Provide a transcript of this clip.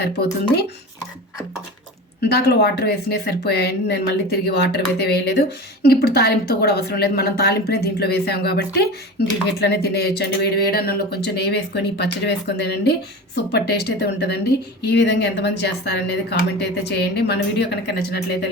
సరిపోతుంది. ఇందాకలో వాటర్ వేసినే సరిపోయాయండి. నేను మళ్ళీ తిరిగి వాటర్ అయితే వేయలేదు. ఇంక ఇప్పుడు తాలింపుతో కూడా అవసరం లేదు, మనం తాలింపునే దీంట్లో వేసాం కాబట్టి ఇంక ఇట్లనే తినేయొచ్చండి. వేడి వేడి అన్నంలో కొంచెం నెయ్యి వేసుకొని పచ్చడి వేసుకొని తినండి, సూపర్ టేస్ట్ అయితే ఉంటుందండి. ఈ విధంగా ఎంతమంది చేస్తారనేది కామెంట్ అయితే చేయండి. మన వీడియో కనుక నచ్చినట్లయితే.